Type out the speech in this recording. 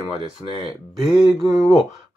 はですね、米軍を